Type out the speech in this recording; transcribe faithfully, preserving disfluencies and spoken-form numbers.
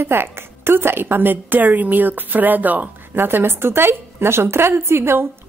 Tak, tutaj mamy Dairy Milk Freddo, natomiast tutaj naszą tradycyjną